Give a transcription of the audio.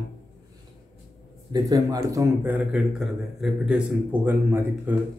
Defame அடுத்தவங்க பேரை கெடுக்கிறது. ரெப்புடேஷன் புகழ், மதிப்பு.